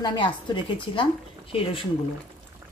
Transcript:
আমি আস্ত রেখেছিলাম সেই রসুনগুলো।